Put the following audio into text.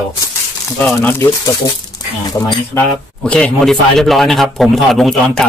แล้วก็น็อตยึดกระปุกประมาณนี้ครับ โอเค modify เรียบร้อยนะครับ ผมถอดวงจรเก่า